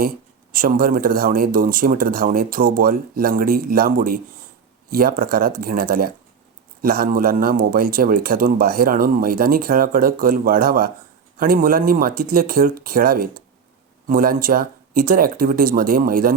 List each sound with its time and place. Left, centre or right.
0.5 s a man's voice: right